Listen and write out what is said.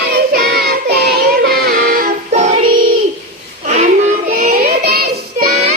সাথে মাফ করি। আমাদের দেশটা।